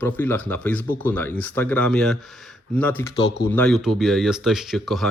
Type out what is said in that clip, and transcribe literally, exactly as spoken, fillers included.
Profilach na Facebooku, na Instagramie, na TikToku, na YouTubie. Jesteście kochani.